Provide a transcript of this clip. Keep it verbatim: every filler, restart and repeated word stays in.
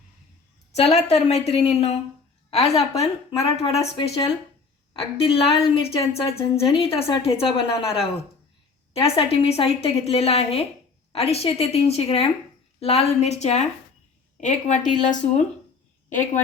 चला तर मैत्रिणींनो, आज आपण मराठवाडा स्पेशल अगदी लाल मिरच्यांचा झणझणीत असा ठेचा बनवणार आहोत. त्यासाठी मी साहित्य घेतलेलं आहे अडीचशे ते तीनशे ग्रॅम लाल मिरच्या, एक वाटी लसूण, एक वाटी.